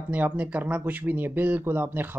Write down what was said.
आपने करना कुछ भी नहीं है, बिल्कुल आपने।